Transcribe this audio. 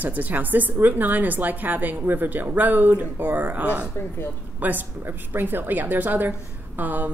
Sets of towns. This Route 9 is like having Riverdale Road or West Springfield. West Springfield. Yeah, there's other.